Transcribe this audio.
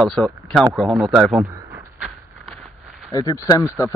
Så kanske har något därifrån. Det är typ sämsta.